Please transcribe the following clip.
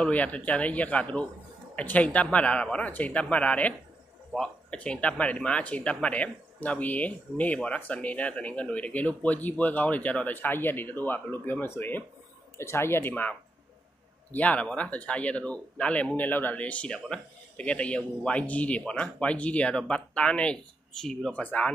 လို့ရကြံတဲ့ရက်ကသူတို့အချိန်သတ်မှတ်ထားတာပေါ့နော်။အချိန်သတ်မှတ်ထားတယ်ပေါ့။အချိန်သတ်မှတ်တယ်။ဒီမှာအချိန်သတ်မှတ်တယ်။နောက်ပြီးရင်နေ့ပေါ့နော်စနေနဲ့တနင်္ဂနွေတကယ်လို့ပွဲကြီးပွဲကောင်းတွေကြတော့တခြားရက်တွေတို့ကဘယ်လိုပြောမလဲဆိုရင်တခြားရက်တွေမှာရတာပေါ့နော်။တခြားရက်တို့နားလည်မှုနဲ့လောက်တာလည်းရှိတာပေါ့နော်။တကယ်တရက်ဝင်ဝိုင်းကြီးတွေပေါ့နော်။ဝိုင်းကြီးတွေကတော့ဘတ်သားနဲ့ရှိပြီးတော့ကစား